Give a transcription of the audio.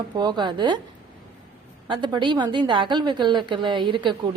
போகாது. மற்றபடி வந்து இந்த அகல் விளக்கில் இருக்கக்கூடிய